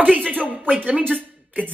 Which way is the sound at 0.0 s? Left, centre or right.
Right.